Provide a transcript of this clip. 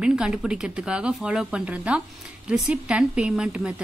அப்படின்னு கண்டுபிடிக்கிறதுக்காக ஃபாலோ பண்ணுறது தான் receipt and payment method.